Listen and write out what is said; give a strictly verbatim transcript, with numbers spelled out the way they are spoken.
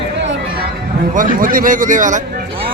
मोती भाई को देवाला।